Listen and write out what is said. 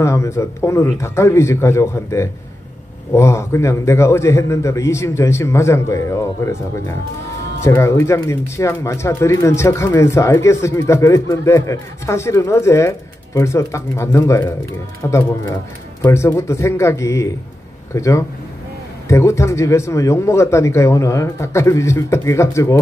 하면서 오늘은 닭갈비집 가자고 한데, 와, 그냥 내가 어제 했는 대로 이심전심 맞은 거예요. 그래서 그냥 제가 의장님 취향 맞춰드리는 척 하면서 알겠습니다 그랬는데 사실은 어제 벌써 딱 맞는 거예요. 이게 하다 보면 벌써부터 생각이, 그죠? 대구탕 집 했으면 욕 먹었다니까요. 오늘 닭갈비집 딱 해가지고.